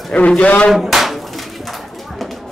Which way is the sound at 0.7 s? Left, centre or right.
Centre.